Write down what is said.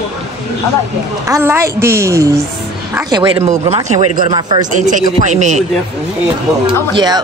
I like that. I like these. I can't wait to move them. I can't wait to go to my first intake appointment. Two different headboards. Yeah.